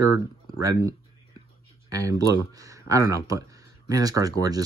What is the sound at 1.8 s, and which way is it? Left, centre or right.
Speech, centre.